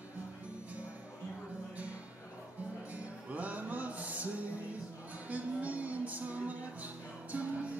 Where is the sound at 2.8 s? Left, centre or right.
Right.